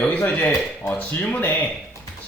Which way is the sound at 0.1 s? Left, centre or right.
Left.